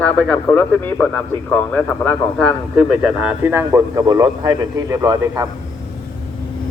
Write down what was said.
ทางไปกับขบวนรถที่นี้โปรดนำสิ่งของและสัมภาระของท่านขึ้นไปจัดหาที่นั่งบนขบวนรถให้เป็นที่เรียบร้อยด้วยครับ